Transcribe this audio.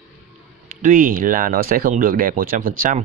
Tuy là nó sẽ không được đẹp 100%.